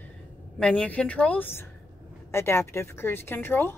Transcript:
Menu controls, adaptive cruise control.